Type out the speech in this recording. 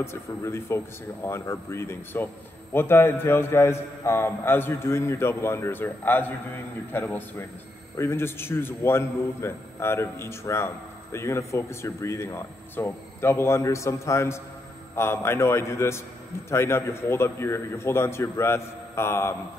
If we're really focusing on our breathing. So what that entails, guys, as you're doing your double unders or as you're doing your kettlebell swings, or even just choose one movement out of each round that you're gonna focus your breathing on. So double unders, sometimes, I know I do this, you tighten up, you hold on to your breath.